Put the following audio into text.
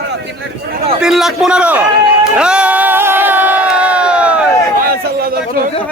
3 lakh 15।